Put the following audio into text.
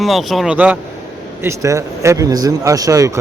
Ondan sonra da işte hepinizin aşağı yukarı.